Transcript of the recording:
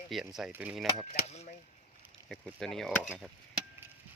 เปลี่ยนใส่ตัวนี้นะครับ จะขุดตัวนี้ออกนะครับ